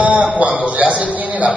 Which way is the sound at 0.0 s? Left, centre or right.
Right.